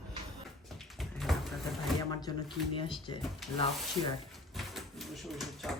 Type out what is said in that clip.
এখন আপনাদের ভাই আমার জন্য কি নিয়ে আসছে? লাভ চেয়ার। বসে বসে চা।